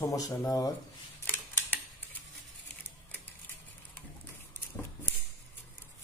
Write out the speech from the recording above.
সমস্যা না হয়।